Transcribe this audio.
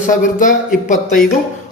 2025.